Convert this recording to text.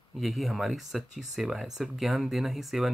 यही हमारी सच्ची सेवा है। सिर्फ ज्ञान देना ही सेवा।